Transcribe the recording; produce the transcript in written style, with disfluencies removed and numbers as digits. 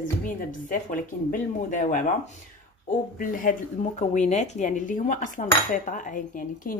زوينة بزاف، ولكن بالمداومه وبهاد المكونات يعني اللي هما أصلا بسيطة، يعني كاين.